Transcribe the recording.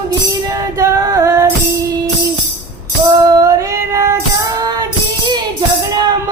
ગિરધારી. ઓરે રાધાજી, ઝઘડા.